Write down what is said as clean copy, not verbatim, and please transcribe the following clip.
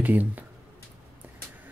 Bedienen.